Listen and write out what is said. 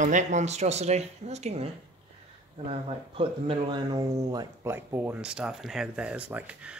On that monstrosity, and that's getting there. And I like put the middle in all like blackboard and stuff, and have that as like